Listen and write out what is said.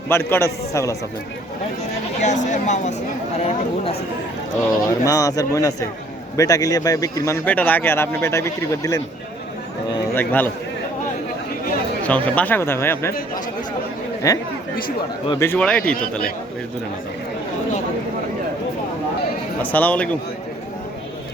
বাড়িতে কটা ছাগল আছে আপনার? ও, আর মা আছে আর বোন আছে। বেটাকে নিয়ে ভাই বিক্রি, মানুষ বেটা রাখে আর আপনি বেটা বিক্রি করে দিলেন। ও, যাক ভালো। সমস্যা। বাসা কোথায় ভাই আপনার? হ্যাঁ, ও বেশি বড় এটি তো, তাহলে বেশি দূরে না তো। আসসালামু আলাইকুম।